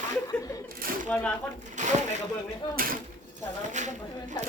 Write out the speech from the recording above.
วันมาคนลงในกระเบื้องนี่ แต่เราไม่ต้อง